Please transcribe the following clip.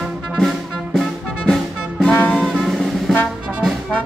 (no speech)